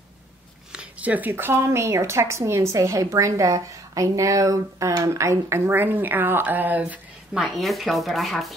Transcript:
So if you call me or text me and say, hey, Brenda, I know I'm running out of my ampule, but I have